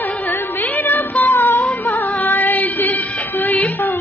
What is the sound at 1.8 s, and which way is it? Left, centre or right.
Music, left.